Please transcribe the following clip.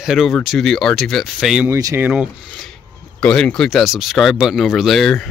Head over to the ArcticVet Family channel. Go ahead and click that subscribe button over there.